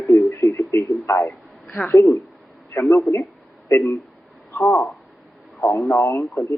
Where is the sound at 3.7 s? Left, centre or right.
Left.